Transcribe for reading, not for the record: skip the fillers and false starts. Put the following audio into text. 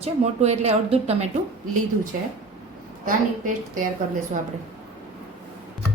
છે. મોટું એટલે અડધું ટમેટું લીધું છે. તો આની પેસ્ટ તૈયાર કરી લઈશું આપણે.